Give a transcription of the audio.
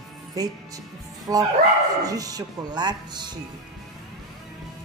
Enfeite com flocos de chocolate.